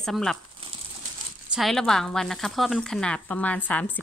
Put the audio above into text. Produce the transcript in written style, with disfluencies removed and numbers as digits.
สำหรับใช้ระหว่างวันนะคะ เพราะมันขนาดประมาณ